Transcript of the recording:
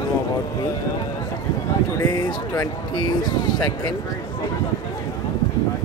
Know about me. Today is 22nd.